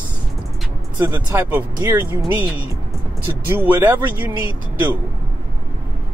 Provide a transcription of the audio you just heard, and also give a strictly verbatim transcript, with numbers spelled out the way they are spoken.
To the type of gear you need to do whatever you need to do.